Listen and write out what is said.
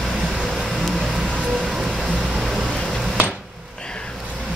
(no speech)